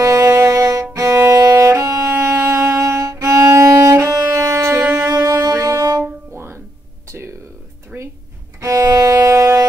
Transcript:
2, 3, 1, 2, 3.